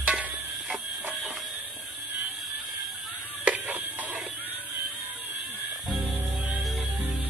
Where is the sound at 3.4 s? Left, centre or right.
Right.